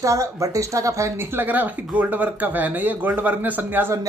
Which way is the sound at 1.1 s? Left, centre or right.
Right.